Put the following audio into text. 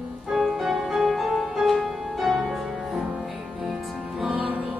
Maybe tomorrow.